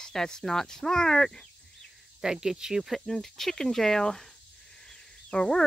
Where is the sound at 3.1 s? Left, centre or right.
Centre.